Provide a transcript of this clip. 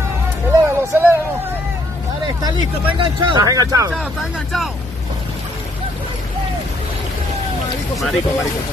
Aceléralo, aceléralo. Dale, está listo, está enganchado. Estás enganchado. Está enganchado. Marico, marico.